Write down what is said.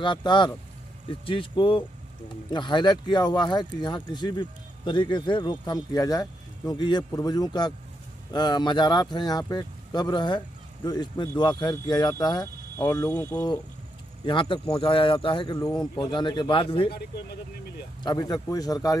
लगातार इस चीज़ को हाईलाइट किया हुआ है कि यहाँ किसी भी तरीके से रोकथाम किया जाए, क्योंकि ये पूर्वजों का मज़ारात है, यहाँ पे कब्र है जो इसमें दुआ खैर किया जाता है और लोगों को यहाँ तक पहुँचाया जाता है कि लोगों को पहुँचाने के बाद भी अभी तक कोई सरकारी।